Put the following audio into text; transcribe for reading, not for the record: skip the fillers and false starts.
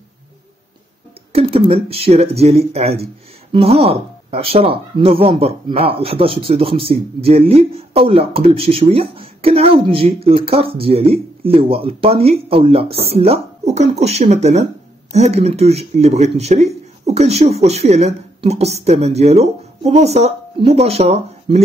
كنكمل الشراء ديالي عادي. نهار 10 نوفمبر مع 11:59 ديال الليل أو لا قبل بشي شوية، كنعاود نجي لل cart ديالي اللي هو ال panier أو لا السلة، وكنكوشي مثلا هذا المنتوج اللي بغيت نشري، وكنشوف واش فعلا تنقص الثمن ديالو مباشرة. ملي.